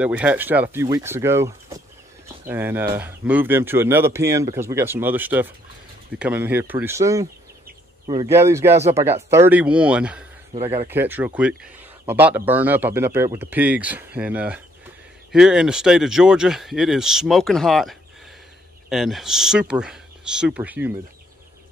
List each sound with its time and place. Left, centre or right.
0.0 s speech: centre
10.5 s speech: right
10.9 s speech: centre